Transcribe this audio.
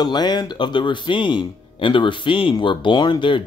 The land of the Rephaim, and the Rephaim were born their.